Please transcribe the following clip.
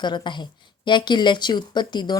करत आहे. या किल्ल्याची उत्पत्ती 2.